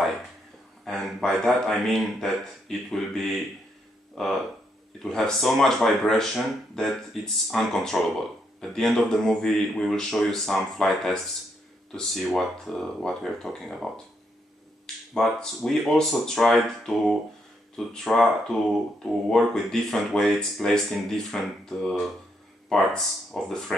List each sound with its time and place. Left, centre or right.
0.8 s a man's voice: centre
15.1 s speech: centre